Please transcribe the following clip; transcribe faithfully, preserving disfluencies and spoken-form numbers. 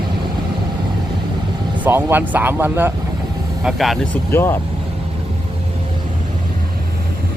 สองวันสามวันแล้ว อากาศนี่สุดยอด